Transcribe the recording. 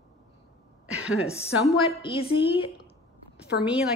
Somewhat easy for me.